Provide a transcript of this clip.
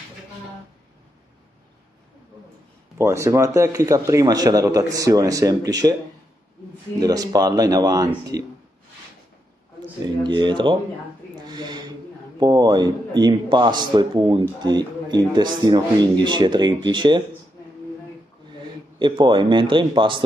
Poi, seconda tecnica, prima c'è la rotazione semplice della spalla in avanti e indietro, poi impasto i punti intestino 15 e triplice, e poi mentre impasto.